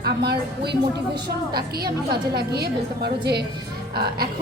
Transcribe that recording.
আমার ওই মোটিভেশনটাকেই আমি কাজে লাগিয়ে বলতে পারো যে এখন।